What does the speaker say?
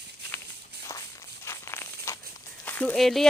ลูกเอเลี่ยน